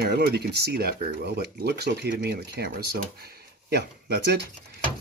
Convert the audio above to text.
I don't know if you can see that very well, but it looks okay to me in the camera. So yeah, that's it.